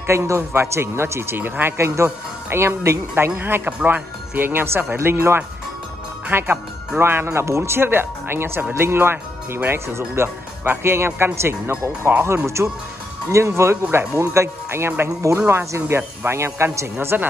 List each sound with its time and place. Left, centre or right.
0.0 s a man's voice: right